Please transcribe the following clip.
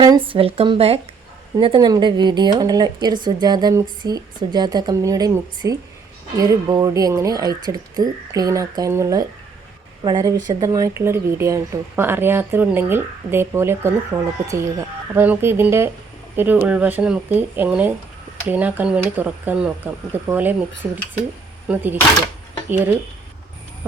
Friends, welcome back. ഇന്നത്തെ നമ്മുടെ video ഉണ്ടല്ലോ, ഈ ഒരു സുജാത മിക്സി, സുജാത കമ്പനിയുടെ മിക്സി ഈ ഒരു ബോഡി എങ്ങനെ അഴിച്ചെടുത്ത് ക്ലീൻ ആക്കാം എന്നുള്ള വളരെ വിശദമായിട്ടുള്ളൊരു വീഡിയോ ആണ് കേട്ടോ. അപ്പോൾ അറിയാത്തവരുണ്ടെങ്കിൽ ഇതേപോലെയൊക്കെ ഒന്ന് ഫോളോ അപ്പ് ചെയ്യുക. അപ്പോൾ നമുക്ക് ഇതിന്റെ ഒരു ഉൾവശം നമുക്ക് എങ്ങനെ ക്ലീൻ ആക്കാൻ വേണ്ടി തുറക്കാൻ നോക്കാം. ഇതുപോലെ മിക്സി പിടിച്ച് ഒന്ന് തിരിക്കുക. ഈ ഒരു.